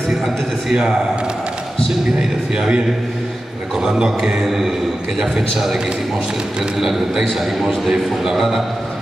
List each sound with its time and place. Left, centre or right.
0.7 s a man's voice: centre
2.1 s a man's voice: centre
6.8 s a man's voice: centre